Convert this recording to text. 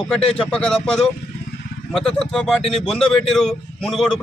ఒక్కటే చెప్పక తప్పదు, మతతత్వ పార్టీని బొందబెట్టిరు మునుగోడు.